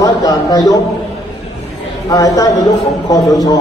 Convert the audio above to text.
จากนายก ภายใต้นายกของคสช.